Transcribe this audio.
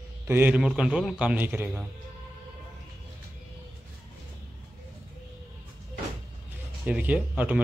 तो ये remote control काम नहीं करेगा। ये देखिए ऑटोमेटिक।